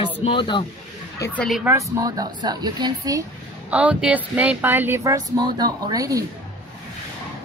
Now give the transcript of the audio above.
Model. It's a reverse model. So you can see all this made by reverse model already.